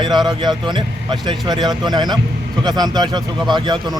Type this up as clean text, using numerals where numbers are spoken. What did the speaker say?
ఆరోగ్యాలతోని అష్టైశ్వర్యాలతోని ఆయన సుఖ సంతోష సుఖభాగ్యాలతో.